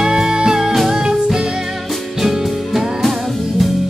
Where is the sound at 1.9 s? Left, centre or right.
Centre.